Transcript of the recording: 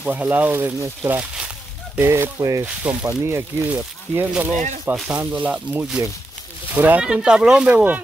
Pues al lado de nuestra pues compañía aquí, divirtiéndolos, pasándola muy bien. Por ahí está un tablón, bebo.